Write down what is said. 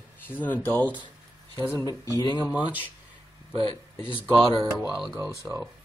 She's an adult. She hasn't been eating much, but I just got her a while ago, so.